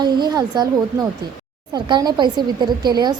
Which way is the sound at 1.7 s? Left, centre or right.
Centre.